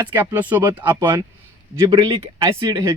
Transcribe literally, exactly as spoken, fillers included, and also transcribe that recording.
कॅपलस सोबत आपण gibberellic acid हे.